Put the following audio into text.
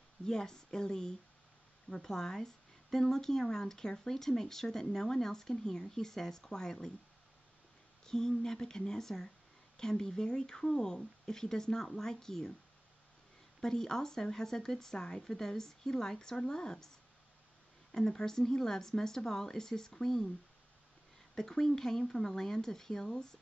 Yes, Eli replies. Then looking around carefully to make sure that no one else can hear, he says quietly, King Nebuchadnezzar can be very cruel if he does not like you. But he also has a good side for those he likes or loves. And the person he loves most of all is his queen. The queen came from a land of hills.